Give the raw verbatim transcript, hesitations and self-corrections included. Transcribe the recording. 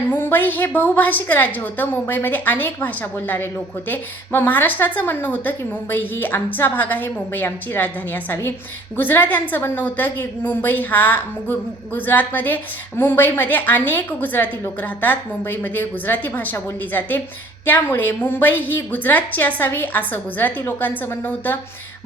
मुंबई हे बहुभाषिक राज्य होतं. मुंबईमध्ये अनेक भाषा बोलणारे लोक होते. मग महाराष्ट्राचं म्हणणं होतं की मुंबई ही आमचा भाग आहे, मुंबई आमची राजधानी असावी. गुजरात्यांचं म्हणणं होतं की मुंबई हा गु गुजरातमध्ये मुंबईमध्ये अनेक गुजराती लोक राहतात, मुंबईमध्ये गुजराती भाषा बोलली जाते, त्यामुळे मुंबई ही गुजरातची असावी असं गुजराती लोकांचं म्हणणं होतं.